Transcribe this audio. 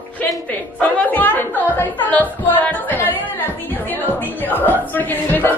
Gente, ¿cómo dicen? Cuartos, ahí están los cuartos, el área de las niñas y los niños. Porque en inglés es